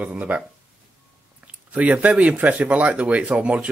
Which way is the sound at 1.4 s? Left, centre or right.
Right.